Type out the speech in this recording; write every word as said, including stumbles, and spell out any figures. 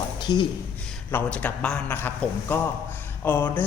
ที่เราจะกลับบ้านนะครับผมก็ออเดอร์